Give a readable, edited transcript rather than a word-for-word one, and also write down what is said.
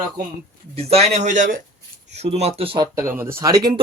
রকম ডিজাইনে হয়ে যাবে শুধুমাত্র 60 টাকার মধ্যে শাড়ি কিন্তু।